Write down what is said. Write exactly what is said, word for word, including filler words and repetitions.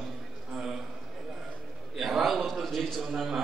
யாராவது ஒருத்தர் ஜெயிச்சு வந்தாங்கன்னா.